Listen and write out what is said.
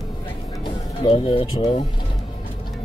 Danke, ciao.